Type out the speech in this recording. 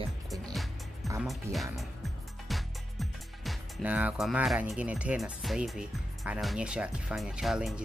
Kwenye amapiano. Na kwa mara nyingine tena sasa hivi anaonyesha akifanya challenge.